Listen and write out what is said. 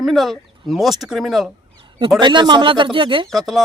Criminal, most criminal. پہلا معاملہ درج ہے اگے؟ قتلاں۔